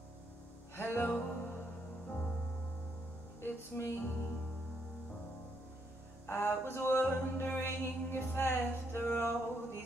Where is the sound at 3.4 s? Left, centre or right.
Left.